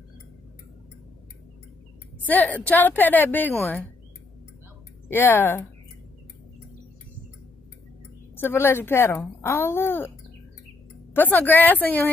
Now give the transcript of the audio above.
Sit, try to pet that big one. Yeah. See if it lets you pet him. Oh, look. Put some grass in your hand.